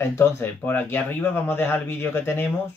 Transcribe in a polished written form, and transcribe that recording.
Entonces, por aquí arriba vamos a dejar el vídeo que tenemos.